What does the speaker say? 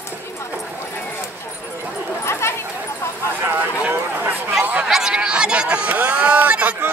ありがとう。